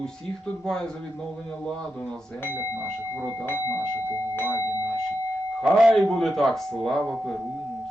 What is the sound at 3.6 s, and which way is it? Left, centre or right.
Speech, left.